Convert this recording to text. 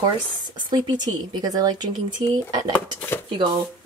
Of course, sleepy tea, because I like drinking tea at night. If you go